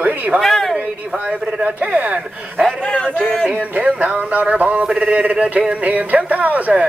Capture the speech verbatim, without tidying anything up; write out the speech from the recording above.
eighty-five, eighty-five, ten, ten, ten, ten thousand dollar ball, ten, ten, ten thousand.